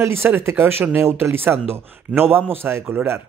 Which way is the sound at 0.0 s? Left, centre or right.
Right.